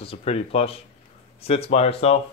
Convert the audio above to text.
It's a pretty plush. Sits by herself.